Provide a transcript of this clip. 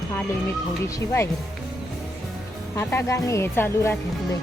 आले मी थोडीशी बाहेर. आता गाणी हे चालू राहते.